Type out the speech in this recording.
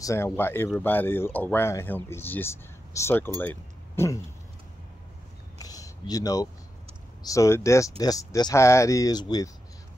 Saying? Why everybody around him is just circulating. You know, so that's how it is with